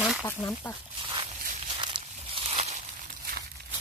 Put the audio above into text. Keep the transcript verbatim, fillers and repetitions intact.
น้ำปักน้ำปัก